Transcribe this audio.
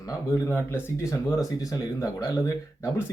வெளிநாட்டில் சிட்டிசன் வேறு சிட்டிசனில் இருந்தால் கூட அல்லது டபுள்.